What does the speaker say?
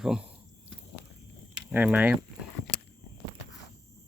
ผม ง่ายไหมครับ